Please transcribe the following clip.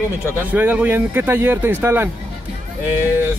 Michoacán. Ciudad Hidalgo, ¿y en qué taller te instalan?